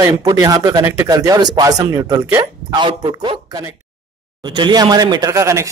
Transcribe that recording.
Input यहाँ पे connect कर दिया और इस पास हम न्यूट्रल के आउटपुट को कनेक्ट। तो चलिए हमारे मीटर का कनेक्शन।